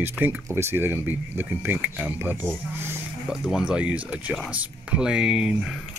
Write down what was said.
Use pink, obviously they're going to be looking pink and purple, but the ones I use are just plain.